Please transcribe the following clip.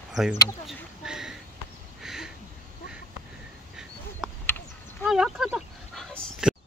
아유. 아, 약하다.